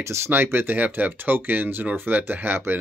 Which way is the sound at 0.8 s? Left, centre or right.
Right.